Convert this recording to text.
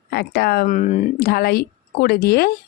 একটা ঢালাই করে দিয়ে।